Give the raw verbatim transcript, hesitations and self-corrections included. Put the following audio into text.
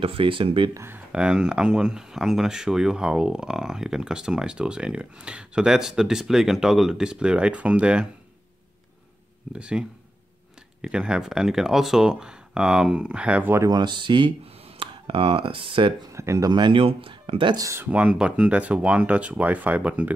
Interface in bit, and I'm going I'm gonna show you how uh, you can customize those anyway. So that's the display. You can toggle the display right from there. You see, you can have, and you can also um, have what you wanna see uh, set in the menu. And that's one button, that's a one touch Wi-Fi button.